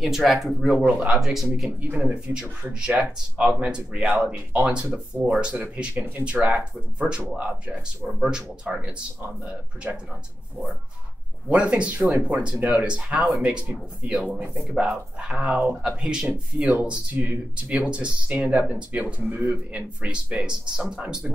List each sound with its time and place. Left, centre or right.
0.0 s speech: centre
1.8 s speech: right
2.9 s speech: centre
11.4 s speech: centre